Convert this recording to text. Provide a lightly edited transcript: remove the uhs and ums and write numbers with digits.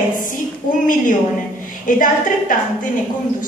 Essi 1 milione, ed altrettante ne condusse.